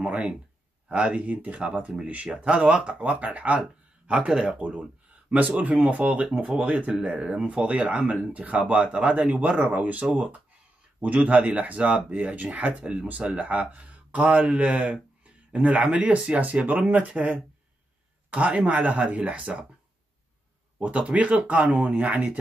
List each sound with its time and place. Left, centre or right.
0.0 s speech: right
5.6 s speech: right
16.3 s speech: right
20.8 s speech: right